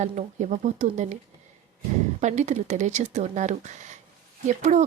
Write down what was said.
ఇవ్వబోతుందని పండితులు తెలియజేస్తూ ఉన్నారు. ఎప్పుడో.